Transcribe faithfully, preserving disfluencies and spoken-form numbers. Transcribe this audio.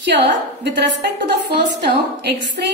Here, with respect to the first term, x three.